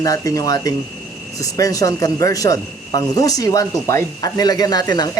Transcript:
Natin yung ating suspension conversion pang Rusi 125 at nilagyan natin ng